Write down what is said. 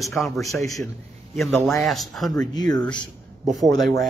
Conversation in the last 100 years before they were.